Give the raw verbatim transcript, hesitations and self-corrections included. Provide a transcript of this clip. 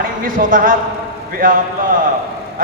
आणि मी स्वतः आपलं.